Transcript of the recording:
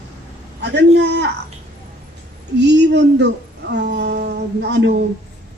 ಅದನ್ನ ಈ ಒಂದು ನಾನು.